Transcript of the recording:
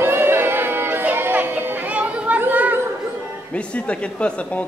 Mais si, t'inquiète pas, ça prend.